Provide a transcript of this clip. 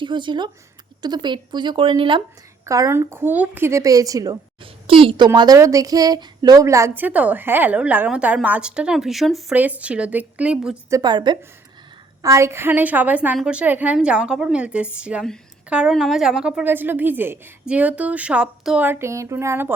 হয়েছিল, একটু তো পেট পুজো করে নিলাম, কারণ খুব খিদে পেয়েছিল। কি তোমাদেরও দেখে লোভ লাগছে তো? হ্যাঁ, লোভ লাগার মতো। আর মাছটা না ভীষণ ফ্রেশ ছিল, দেখলেই বুঝতে পারবে। আর এখানে সবাই স্নান করছে, আর এখানে আমি জামা কাপড় মেলতে এসেছিলাম, কারণ আমার জামা কাপড় গেছিলো ভিজে, যেহেতু সব তো আর টেনে টুনে আনা।